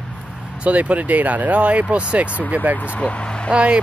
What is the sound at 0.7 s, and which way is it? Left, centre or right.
Speech, right.